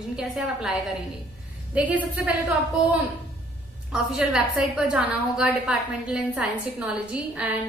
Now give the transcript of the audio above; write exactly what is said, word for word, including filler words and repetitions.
कैसे आप अप्लाई करेंगे? देखिए, सबसे पहले तो आपको ऑफिशियल वेबसाइट पर जाना होगा, Departmental and Science Technology and।